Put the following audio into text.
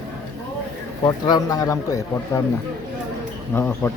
Fourth round lang alam ko eh. Fourth round na. Oo, fourth.